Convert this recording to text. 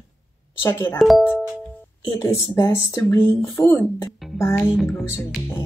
Check it out. It is best to bring food. Buy in the grocery.